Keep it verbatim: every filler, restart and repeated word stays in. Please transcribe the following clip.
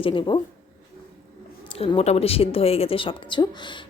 নেব। মোটামুটি সিদ্ধ হয়ে গেছে সব কিছু।